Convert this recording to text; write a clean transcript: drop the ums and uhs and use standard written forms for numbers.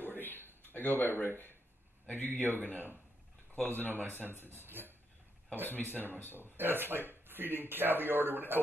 I go by Rick. I do yoga now to close in on my senses. Yeah. Helps me center myself. That's like feeding caviar to an